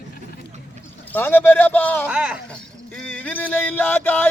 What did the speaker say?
வாங்க பெரியப்பா. இது நிலை இல்லாக்கா.